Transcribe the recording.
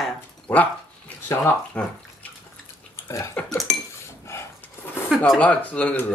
呀？不辣，香辣。嗯。哎呀，辣不辣？吃上就是。